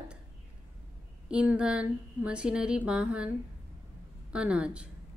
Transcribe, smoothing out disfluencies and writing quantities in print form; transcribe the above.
ईंधन, मशीनरी, वाहन, अनाज।